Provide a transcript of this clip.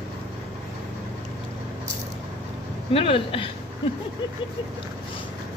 मेरे।